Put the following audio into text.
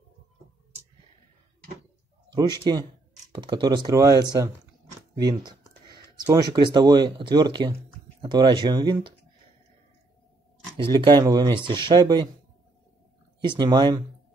Ручки, под которой скрывается винт. С помощью крестовой отвертки отворачиваем винт, извлекаем его вместе с шайбой и снимаем.